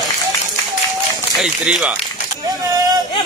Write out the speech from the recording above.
83ပါ။